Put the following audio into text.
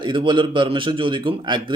ഇതുപോലൊരു പെർമിഷൻ ചോദിക്കും. അഗ്രി.